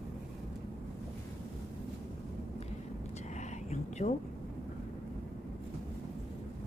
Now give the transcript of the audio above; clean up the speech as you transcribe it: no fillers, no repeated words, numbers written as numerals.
자, 양쪽.